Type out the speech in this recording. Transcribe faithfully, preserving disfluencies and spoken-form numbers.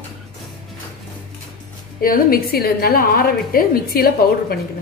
இது வந்து மிக்சியில் நல்லா ஆற விட்டு மிக்சியில் பவுட்ரு பண்ணிக்கணும்.